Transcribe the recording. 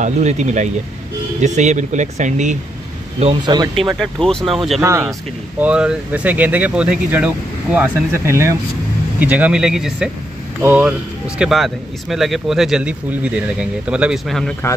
बालू रेती मिलाई है, जिससे ये बिल्कुल एक सैंडी लोम सॉइल, मिट्टी मतलब ठोस ना हो, जमे नहीं उसके लिए। और वैसे गेंदे के पौधे की जड़ों को आसानी से फैलने की जगह मिलेगी जिससे, और उसके बाद इसमें लगे पौधे जल्दी फूल भी देने लगेंगे। तो मतलब इसमें हमने खाद।